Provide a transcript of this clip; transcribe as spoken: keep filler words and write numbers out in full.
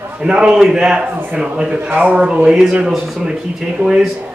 And not only that, kind of like the power of a laser, those are some of the key takeaways.